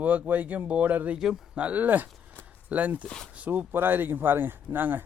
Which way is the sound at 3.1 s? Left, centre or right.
Centre.